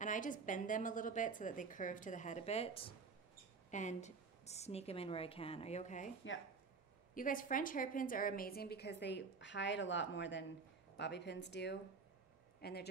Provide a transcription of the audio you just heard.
And I just bend them a little bit so that they curve to the head a bit and sneak them in where I can. Are you okay? Yeah. You guys, French hairpins are amazing because they hide a lot more than bobby pins do. And they're